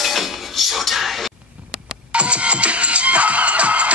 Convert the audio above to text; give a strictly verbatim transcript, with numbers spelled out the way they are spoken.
Showtime.